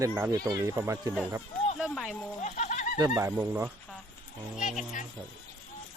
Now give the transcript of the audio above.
ล่นน้ำอยู่ตรงนี้ประมาณกี่โมงครับ เริ่มบ่ายโมง เริ่มบ่ายโมงเนาะ ค่ะ อ๋อครับ